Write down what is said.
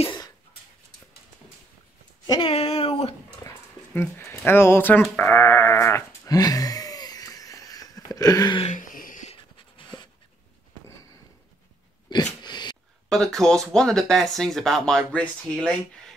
Hello. Hello, Autumn. But of course, one of the best things about my wrist healing